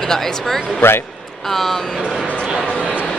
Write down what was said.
The iceberg. Right.